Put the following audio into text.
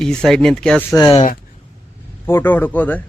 ಈ ಸೈಡ್ ನಿಂತ ಕ್ಯಾಸ್ ಫೋಟೋ ಹೊಡ್ಕೋದ.